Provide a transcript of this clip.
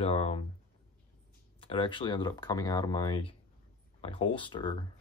It actually ended up coming out of my holster.